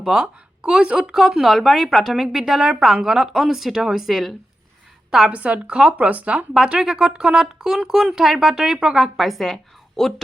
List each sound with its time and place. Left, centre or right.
0.0 s speech: centre
1.1 s a woman's voice: centre
5.3 s speech: centre
9.1 s a woman's voice: centre